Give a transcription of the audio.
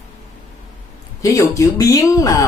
Thí dụ chữ biến mà.